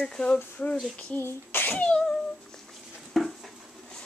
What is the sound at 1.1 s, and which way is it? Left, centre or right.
Speech, left.